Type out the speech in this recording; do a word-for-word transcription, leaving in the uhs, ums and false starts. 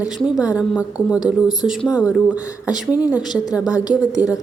ಲಕ್ಷ್ಮೀ ಬಾರಮ್ಮಕ್ಕೂ ಮೊದಲು ಸುಷ್ಮಾ ಅವರು ಅಶ್ವಿನಿ ನಕ್ಷತ್ರ, ಭಾಗ್ಯವತಿ.